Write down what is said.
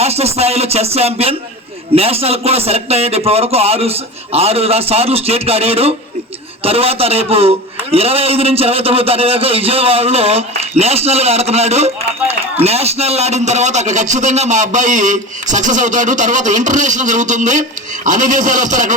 రాష్ట్ర స్థాయిలో chess champion, national కూడా సెలెక్ట్ అయ్యాడు. ఇప్పటి వరకు 6 సార్లు స్టేట్కి ఆడాడు. తరువాత రేపు 25 నుంచి 29 తారీఖు దాకా విజయవాడలో నేషనల్ ఆడుతున్నాడు. నేషనల్ ఆడిన తర్వాత అక్కడ ఖచ్చితంగా మా అబ్బాయి సక్సెస్ అవుతాడు. తర్వాత ఇంటర్నేషనల్ జరుగుతుంది, అన్ని దేశాలు వస్తారు అక్కడ.